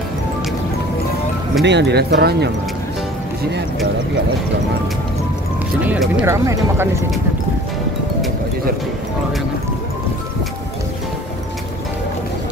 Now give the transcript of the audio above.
Mending yang di restorannya, Mas. Di sini ada, tapi nggak tahu sebelah mana. Sini ini ramai nih makan di sini. Coba sih searching. Kalau yang.